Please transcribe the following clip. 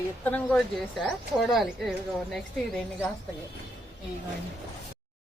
విత్తనం కూడా చేసా, చూడాలి నెక్స్ట్ ఇయర్ ఎన్ని కాస్తాయో. ఇదిగోండి.